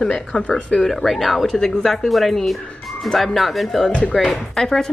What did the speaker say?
Comfort food right now, which is exactly what I need since I've not been feeling too great. I forgot to